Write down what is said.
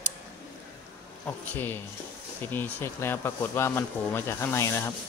โอเค ทีนี้เช็คแล้วปรากฏว่ามันโผล่มาจากข้างในนะครับ